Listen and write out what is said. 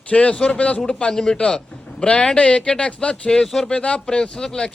600 روپے دا suit 5 metre, brand AK tax دا، 600 روپے دا پرنس۔